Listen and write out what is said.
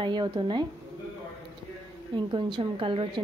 Fry అవుతున్నాయి. ఇంకొంచెం colour వచ్చే.